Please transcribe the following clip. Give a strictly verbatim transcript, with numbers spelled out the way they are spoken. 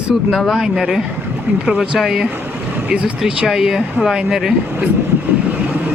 Судна, лайнери. Він проводжає і зустрічає лайнери.